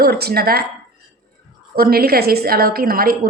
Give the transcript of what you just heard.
ஒரு சின்னதாக ஒரு நெல்லிக்காய் சைஸ் அளவுக்கு இந்த மாதிரி.